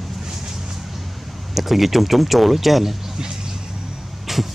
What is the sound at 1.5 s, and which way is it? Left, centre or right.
Speech, centre.